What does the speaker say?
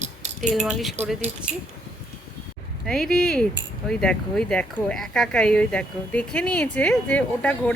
তেল মালিশ করে দিচ্ছি। এই রে, ওই দেখো, ওই দেখো, একা একাই ওই দেখো, দেখে নিয়েছে যে ওটা ঘোড়া।